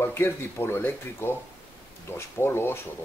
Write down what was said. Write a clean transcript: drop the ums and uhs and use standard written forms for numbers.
Cualquier dipolo eléctrico, dos polos o